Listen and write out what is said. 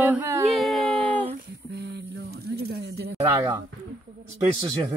Yeah! Che bello. Noi dobbiamo vedere. Raga, spesso siete.